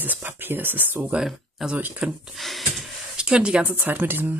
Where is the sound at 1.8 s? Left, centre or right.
Right.